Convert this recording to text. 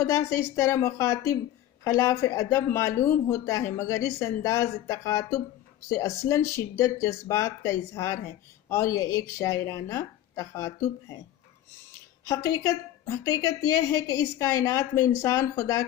खुदा से इस तरह मुखातिब खिलाफ अदब मालूम होता है, मगर इस अंदाज़ तख़ातुब से असलन शिद्दत जज्बात का इजहार है और यह एक शायराना तख़ातुब है। हकीकत यह है कि इस कायनात में इंसान खुदा।